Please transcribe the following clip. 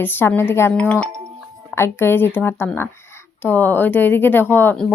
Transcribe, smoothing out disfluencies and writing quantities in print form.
সামনের দিকে আমিও আগে যেতে পারতাম না। তো ওই তো এদিকে দেখো।